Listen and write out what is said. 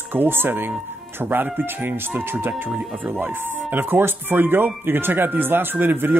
Goal setting to radically change the trajectory of your life. And of course, before you go, you can check out these last related videos.